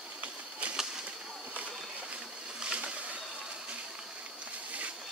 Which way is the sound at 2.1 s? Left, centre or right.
Right.